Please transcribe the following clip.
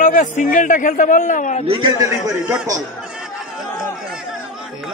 ওকে সিঙ্গেলটা খেলতে বল না। Legal delivery, dot ball.